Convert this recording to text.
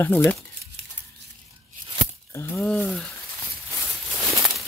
Ano ulit? Ah.